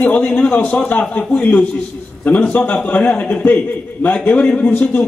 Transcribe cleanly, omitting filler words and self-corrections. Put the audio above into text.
Odaynimada oo soo dhaaftay ku ilowsiis zamana soo dhaaftay dhalinyaraha jirtay, maa gabar yar guursato.